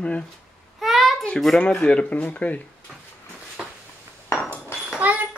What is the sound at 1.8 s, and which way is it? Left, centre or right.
Speech, centre.